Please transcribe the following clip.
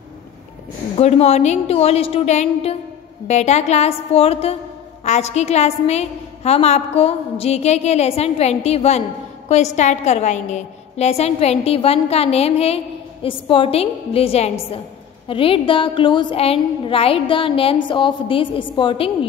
Good morning to all student. बेटा class fourth, आज की क्लास में हम आपको जीके के लेसन 21 को स्टार्ट करवाएंगे। लेसन 21 का नेम है sporting legends. Read the clues and write the names of this sporting.